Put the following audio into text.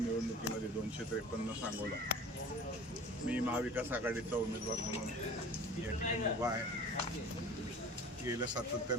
निवडणुकीमध्ये 253 सांगोला मी महाविकास आघाडीचा उमेदवार म्हणून या ठिकाणी उभा आहे. गेल्या सातत्यानं.